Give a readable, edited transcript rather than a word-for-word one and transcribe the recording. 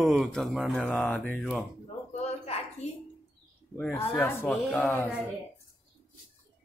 Outras marmeladas, hein, João? Vamos colocar aqui. Conhecer a sua casa. Galera.